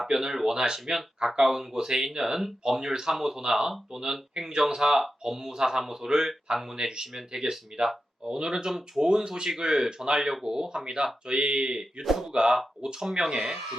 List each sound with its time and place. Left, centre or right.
0.1 s speech: right
6.7 s speech: right
7.7 s speech: centre
12.0 s speech: centre
12.3 s speech: right
12.8 s speech: centre